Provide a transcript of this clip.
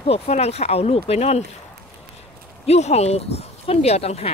พวกฝรั่งเขาเอาลูกไปนอนอยู่ห้องคนเดียวต่างหาก